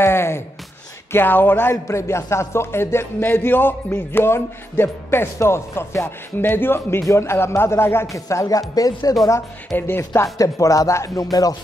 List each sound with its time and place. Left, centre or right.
0.0 s a sound: left
1.1 s speech: left
1.9 s speech: left
8.1 s speech: left
9.8 s speech: left
10.3 s speech: left